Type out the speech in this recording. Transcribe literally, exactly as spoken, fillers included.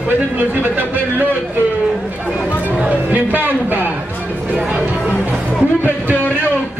Kwezi tulosi batakwe loto ni bauba kumbe tore.